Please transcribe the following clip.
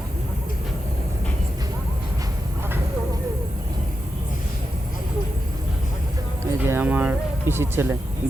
এই যে আমার পিসির ছেলে।